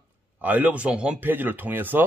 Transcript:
아이러브송 홈페이지를 통해서.